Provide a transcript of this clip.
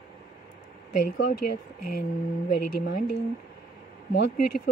Very gorgeous and very demanding. Most beautiful.